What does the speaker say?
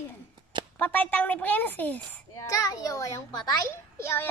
Patay tang ni Princess. Cha, yaw yang patay. Yaw.